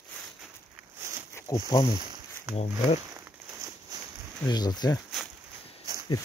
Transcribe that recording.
Вкопано в бер. Виждате. И